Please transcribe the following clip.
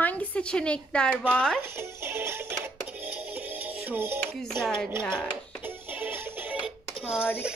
Hangi seçenekler var? Çok güzeller. Harika.